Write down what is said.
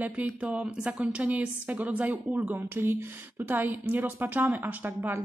Lepiej to zakończenie jest swego rodzaju ulgą, czyli tutaj nie rozpaczamy aż tak bardzo.